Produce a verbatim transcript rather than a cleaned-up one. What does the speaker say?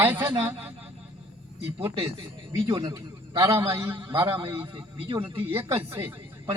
છે ને એ પોતે જ, બીજો નથી. તારામાં ઈ, મારામાં ઈ છે, બીજો નથી, એક જ છે. પણ.